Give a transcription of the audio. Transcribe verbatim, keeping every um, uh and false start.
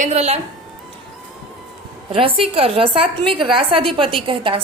દેવેન્દ્રલાલ રસિક રસાત્મિક રાસાધિપતિ કહેતા.